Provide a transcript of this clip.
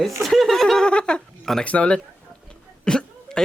Oh, next na ulit.